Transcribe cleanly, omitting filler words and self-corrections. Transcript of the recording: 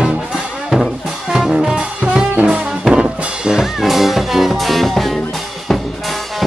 (no speech)